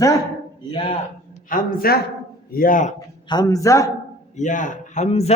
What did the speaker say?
ইয়া, Hamza ইয়া, Hamza ইয়া, Hamza.